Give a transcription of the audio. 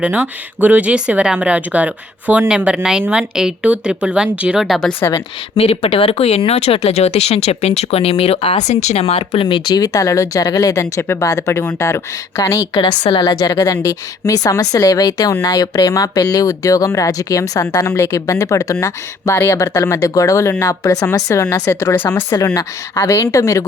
గురూజీ శివరామరాజు గారు. Phone number 9182111077. మీరు ఇప్పటి వరకు ఎన్నో చోట్ల జ్యోతిష్యం చెప్పించుకొని మీరు ఆశించిన మార్పులు మీ జీవితాలలో జరగలేదని చెప్పి బాధపడి ఉంటారు. కానీ ఇక్కడ అస్సలు అలా జరగదండి. మీ సమస్యలు ఏవైతే ఉన్నాయో, ప్రేమ, పెళ్లి, ఉద్యోగం, రాజకీయం, సంతానం లేక ఇబ్బంది పడుతున్నా, భార్యాభర్తల మధ్య గొడవలున్నా, అప్పుల సమస్యలున్నా, శత్రువుల సమస్యలున్నా, అవేంటో మీరు.